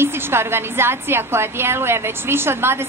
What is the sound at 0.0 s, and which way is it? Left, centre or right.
A woman's voice, right.